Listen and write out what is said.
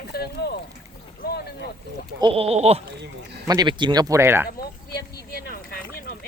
เครื่องโลโลหนึงหมด โอ้โอ้โอ้โอ้มันจะไปกินกับผู้ใดล่ะ กระมกเวียพี่เวียน้องขางเฮียนออม